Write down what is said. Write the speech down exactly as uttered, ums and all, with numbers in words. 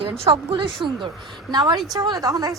সবগুলোই সুন্দর। নেওয়ার ইচ্ছা হলে তখন দেখা।